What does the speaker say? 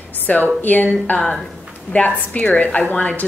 So in that spirit, I want to just